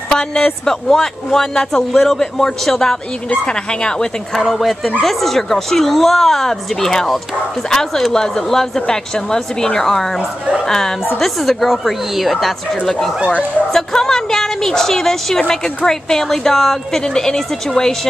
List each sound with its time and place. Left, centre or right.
0.1 s a woman's voice: centre
3.4 s speech: left
4.3 s a woman's voice: centre
13.7 s a woman's voice: centre